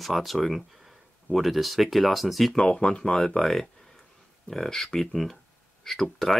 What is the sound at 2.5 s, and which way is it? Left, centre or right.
Speech, centre.